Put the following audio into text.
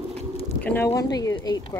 No wonder you eat.